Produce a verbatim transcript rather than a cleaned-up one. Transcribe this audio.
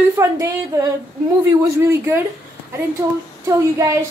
Really fun day. The movie was really good. I didn't tell, tell you guys.